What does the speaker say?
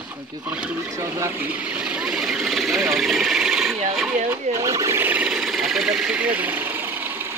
Tak je trošku víc ohřátý. No jo. Jel, jel, jel. A to tak jedu.